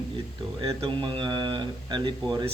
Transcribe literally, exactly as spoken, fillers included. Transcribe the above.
Ito, etong mga alipores.